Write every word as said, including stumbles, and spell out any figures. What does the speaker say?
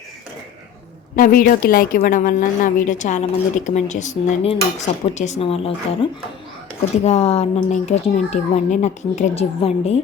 నా వీడియోకి లైక్ ఇవ్వడం వలన నా వీడియో చాలామంది రికమెండ్ చేస్తుందని నాకు సపోర్ట్ చేసిన వాళ్ళు అవుతారు. కొద్దిగా నన్ను ఎంకరేజ్మెంట్ ఇవ్వండి, నాకు ఎంకరేజ్ ఇవ్వండి.